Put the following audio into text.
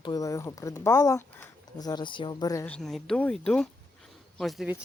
Купила його, придбала. Так, зараз я обережно йду, йду. Ось дивіться.